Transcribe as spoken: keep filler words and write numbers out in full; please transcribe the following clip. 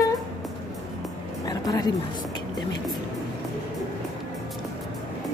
Re apara di-mask, damn it.